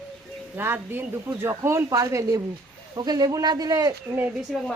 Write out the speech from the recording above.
রাত দিন দুপুর যখন পারবে লেবু, ওকে লেবু না দিলে বেশিরভাগ।